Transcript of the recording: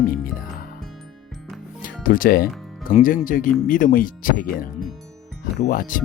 입니다. 둘째, 긍정적인 믿음의 체계는 하루아침에